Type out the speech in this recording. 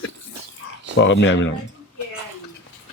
พ่อกับแม่พี่น้อง